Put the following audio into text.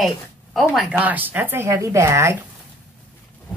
Oh my gosh, that's a heavy bag.